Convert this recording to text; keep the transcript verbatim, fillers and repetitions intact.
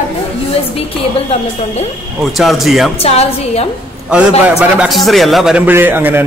U S B cable തന്നിട്ടുണ്ട്. ഓ, charge ചെയ്യാം. Charge ചെയ്യാം. അത് വരുമ്പോ ആക്സസറി അല്ല, വരുമ്പോഴേ അങ്ങനെ.